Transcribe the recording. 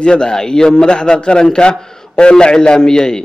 Iyo madaxda qaranka oo la cilaamiyey.